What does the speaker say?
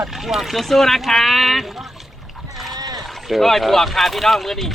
สู้ๆนะคะ ก้อยปวกค่ะพี่น้องมื้อนี้